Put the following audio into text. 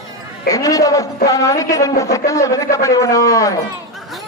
8వ స్థానానికి 2 సెకండ్లు వెనుకబడి ఉన్నాయి.